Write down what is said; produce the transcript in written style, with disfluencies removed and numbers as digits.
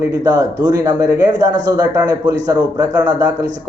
ನೀಡಿದ ದೂರಿನ ಮೇರೆಗೆ ವಿಧಾನಸೌಧ ಠಾಣೆ ಪೊಲೀಸರು ಪ್ರಕರಣ ದಾಖಲಿಸಿಕೊಂಡು.